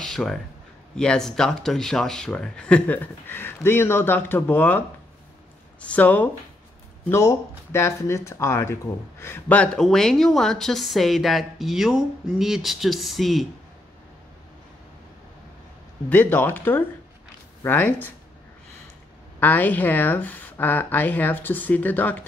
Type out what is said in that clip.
Joshua. Yes, Dr. Joshua. Do you know Dr. Bob? So, no definite article. But when you want to say that you need to see the doctor, right? I have to see the doctor.